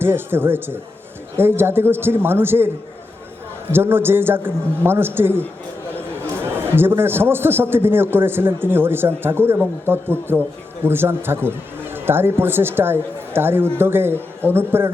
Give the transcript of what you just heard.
আসতে হয়েছে। এই জাতিগোষ্ঠীর মানুষের জন্য যে মানুষটি জীবনের সমস্ত শক্তি বিনিয়োগ করেছিলেন তিনি হরিচাঁদ ঠাকুর এবং তৎপুত্র গুরুচাঁদ ঠাকুর। তারই প্রচেষ্টায়, তারই উদ্যোগে, অনুপ্রেরণা।